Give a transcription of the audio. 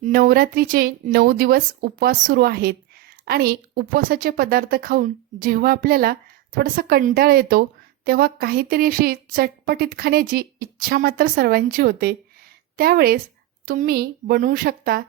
नवरात्रीचे 9 दिवस उपवास सुरू आहेत आणि उपवासाचे पदार्थ खाऊन जेव्हा आपल्याला थोडासा कंटाळा येतो तेव्हा काहीतरी अशी चटपटीत खाण्याची इच्छा मात्र सर्वांची होते. त्यावेळेस तुम्ही बनवू शकता.